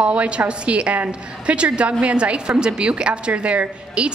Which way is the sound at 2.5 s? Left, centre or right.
Right.